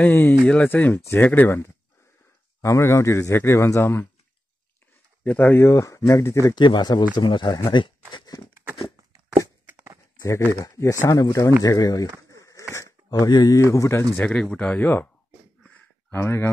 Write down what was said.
यसलाई चाहिँ झेक्रे भन्छ, हाम्रो गाउँतिर झेक्रे भन्छौँ। यता यो म्याग्दीतिर के भाषा बोल्छ मलाई थाहा छैन है। झेक्रे, यो सानो बुट्टा पनि झेक्रे हो यो। हो यो बुट्टा पनि झेक्रेको बुट्टा हो यो। हाम्रो गाउँ।